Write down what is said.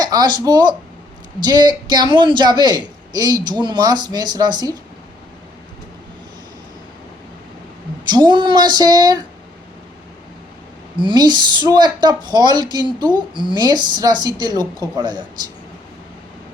আসবো যে কেমন যাবে এই জুন মাস মেষ রাশির। জুন মাসের মিশ্র একটা ফল কিন্তু মেষ রাশিতে লক্ষ্য করা যাচ্ছে।